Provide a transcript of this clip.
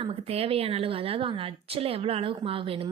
நமக்கு தேவையான அளவு, அதாவது அந்த அச்சில் எவ்வளோ அளவுக்கு மாவு வேணுமோ.